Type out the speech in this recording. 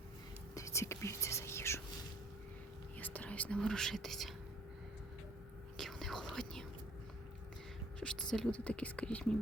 Дивіться, як б'ються за їжу. Я стараюсь не ворушитися. Які вони голодні. Що ж це за люди такі, скажіть мені?